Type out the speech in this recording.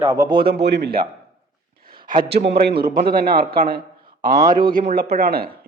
അവബോധം പോലുമില്ല. ഹജ്ജും ഉംറയും നിർബന്ധം തന്നെ ആർക്കാണ്? ആരോഗ്യമുള്ളപ്പോഴാണ്.